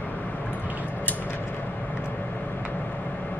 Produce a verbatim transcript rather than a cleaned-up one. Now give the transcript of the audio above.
(no speech)